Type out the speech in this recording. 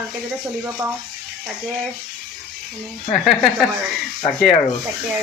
ভালকে যাতে চলিব পাৰোঁ, তাকে মানে কি ক'ম আৰু। তাকে আৰু। তাকে।